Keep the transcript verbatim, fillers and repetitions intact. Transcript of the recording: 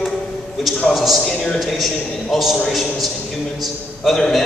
Which causes skin irritation and ulcerations in humans, other mammals.